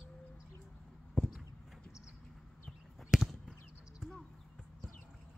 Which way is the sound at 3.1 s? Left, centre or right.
Centre.